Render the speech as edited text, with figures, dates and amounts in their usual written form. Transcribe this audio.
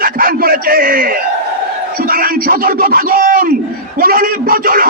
প্রত্যাখ্যান করেছে। সুতরাং সতর্ক থাকুন, কোন নির্বাচন।